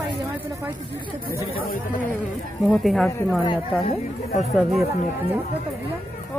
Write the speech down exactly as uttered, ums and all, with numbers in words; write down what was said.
बहुत यहाँ की मान्यता है और सभी अपने अपने।